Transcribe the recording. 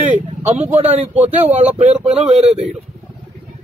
అమ్ముకోవడానికి పోతే వాళ్ళ పేరు పైన వేరే వేయడం.